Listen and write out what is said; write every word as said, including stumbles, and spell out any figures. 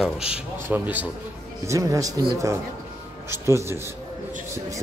Да уж, с вами весело. Где меня снимет? А? Что здесь?